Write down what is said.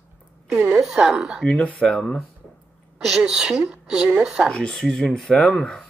Une femme. Une femme. Je suis une femme. Je suis une femme.